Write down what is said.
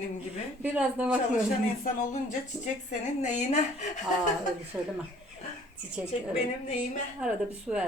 Benim gibi. Biraz da bakıyorum. Çalışan insan olunca çiçek senin neyine? Aa, öyle söyleme. Çiçek, evet. Çiçek benim neyime? Arada bir su ver.